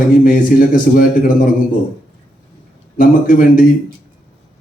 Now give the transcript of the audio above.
മേസിയിലൊക്കെ സുഖമായിട്ട് കിടന്നുറങ്ങുമ്പോൾ നമുക്ക് വേണ്ടി.